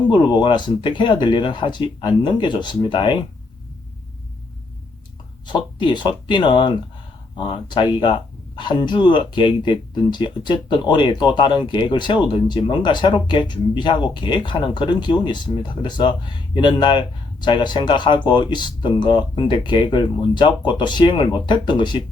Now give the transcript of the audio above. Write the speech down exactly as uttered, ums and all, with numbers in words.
승부를 보거나 선택해야 될 일은 하지 않는 게 좋습니다. 소띠, 소띠는 어, 자기가 한 주 계획이 됐든지 어쨌든 올해 또 다른 계획을 세우든지 뭔가 새롭게 준비하고 계획하는 그런 기운이 있습니다. 그래서 이런 날 자기가 생각하고 있었던 거, 근데 계획을 못 잡고 또 시행을 못했던 것이.